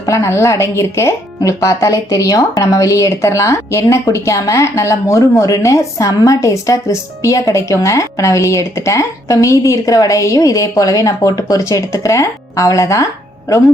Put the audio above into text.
இப்பெல்லாம் நல்லா அடங்கியிருக்கு, உங்களுக்கு பார்த்தாலே தெரியும். நம்ம வெளியே எடுத்துடலாம். எண்ணெய் குடிக்காம நல்லா மொறு மொறுன்னு செம்ம டேஸ்டா கிறிஸ்பியா கிடைக்குங்க. இப்ப நான் வெளியே எடுத்துட்டேன். இப்ப மீதி இருக்கிற வடையையும் இதே போலவே நான் போட்டு பொரிச்சு எடுத்துக்கிறேன். அவ்வளவுதான். ரொம்ப